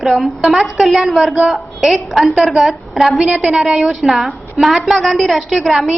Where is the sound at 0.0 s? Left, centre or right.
Centre.